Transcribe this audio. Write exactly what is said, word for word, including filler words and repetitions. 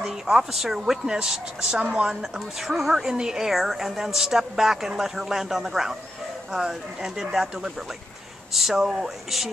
The officer witnessed someone who threw her in the air and then stepped back and let her land on the ground, uh, and did that deliberately. So she.